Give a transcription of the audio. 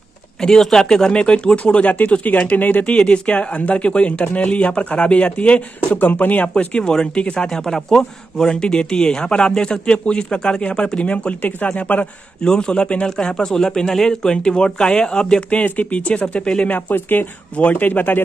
यदि दोस्तों आपके घर में कोई टूट फूट हो जाती है तो उसकी गारंटी नहीं देती। यदि इसके अंदर के कोई इंटरनली यहाँ पर खराबी आ जाती है तो कंपनी आपको इसकी वारंटी के साथ यहाँ पर आपको वारंटी देती है। यहाँ पर आप देख सकते हो कुछ इस प्रकार के यहाँ पर प्रीमियम क्वालिटी के साथ यहाँ पर loom solar panel का यहाँ पर सोलर पैनल है, 20 वोल्ट का है। अब देखते हैं इसके पीछे, सबसे पहले मैं आपको इसके वोल्टेज बता देता।